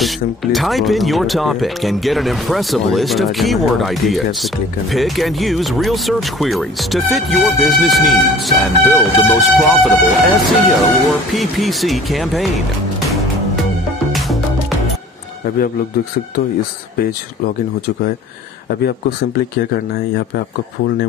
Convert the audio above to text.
Type in your topic and get an impressive list of keyword ideas. Pick and use real search queries to fit your business needs and build the most profitable SEO or PPC campaign. अभी आप लोग देख सकते हो इस page login हो चुका है। अभी आपको सिंपली क्या करना है, यहाँ पे आपका फुल नेम।